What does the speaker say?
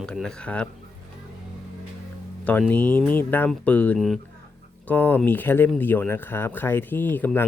กันนะครับ ตอนนี้มีดด้ามปืน ก็มีแค่เล่มเดียวนะครับ ใครที่กำลัง